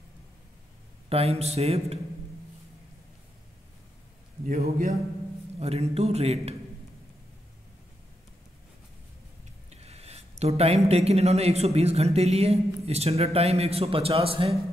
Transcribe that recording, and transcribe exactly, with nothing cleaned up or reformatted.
Time saved ये हो गया और इनटू रेट। तो टाइम टेकन इन्होंने एक सौ बीस घंटे लिए, स्टैंडर्ड टाइम एक सौ पचास है।